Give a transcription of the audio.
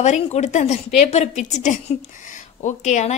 Covering கொடுத்து அந்த பேப்பரை பிச்சுட்டேன். ஓகே, ஆனால்.